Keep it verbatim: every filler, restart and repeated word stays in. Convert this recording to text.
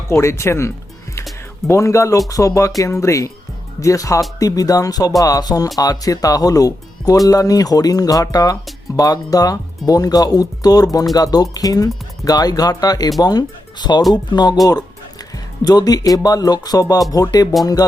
করেছেন। বনগাঁ লোকসভা কেন্দ্রে যে সাতটি বিধানসভা আসন আছে তা হল কল্যাণী, হরিণঘাটা, বাগদা, বনগাঁ উত্তর, বনগাঁ দক্ষিণ, গাইঘাটা এবং স্বরূপনগর। যদি এবার লোকসভা ভোটে বনগাঁ।